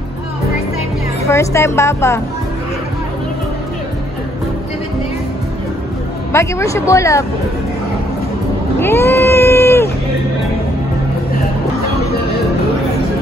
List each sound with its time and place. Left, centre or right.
1.2 s speech: centre
6.3 s speech: centre
8.7 s cat: centre